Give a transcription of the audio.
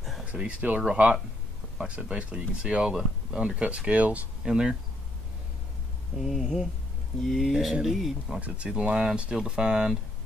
Like I said, he's still real hot. Like I said, basically you can see all the undercut scales in there. Mm-hmm. Yes, indeed. Like I said, see the line still defined.